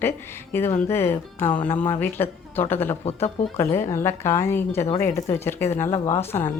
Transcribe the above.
இது வந்து நம்ம வீட்டில் தோட்டத்தில் பூத்த பூக்கள் நல்லா காய்ஞ்சதோடு எடுத்து வச்சுருக்கேன். இது நல்லா வாசனை.